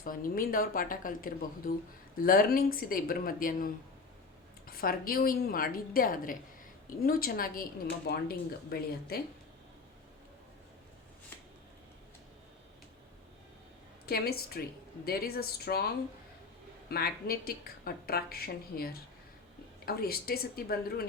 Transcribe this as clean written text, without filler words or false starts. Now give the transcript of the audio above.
ಅಥವಾ ನಿಮ್ಮಿಂದ ಅವ್ರು ಪಾಠ ಕಲ್ತಿರಬಹುದು. ಲರ್ನಿಂಗ್ಸ್ ಇದೆ ಇಬ್ಬರ ಮಧ್ಯನೂ. ಫರ್ಗಿವಿಂಗ್ ಮಾಡಿದ್ದೇ ಆದರೆ ಇನ್ನೂ ಚೆನ್ನಾಗಿ ನಿಮ್ಮ ಬಾಂಡಿಂಗ್ ಬೆಳೆಯುತ್ತೆ. Chemistry, there is a strong magnetic attraction here. ಅವ್ರು ಎಷ್ಟೇ ಸತಿ ಬಂದರೂ.